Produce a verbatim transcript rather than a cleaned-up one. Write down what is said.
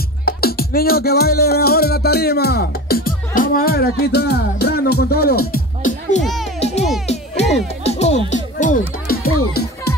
Niño que baile mejor en la tarima. Vamos a ver, aquí está Brandon con todo. Uh, uh, uh, uh, uh, uh.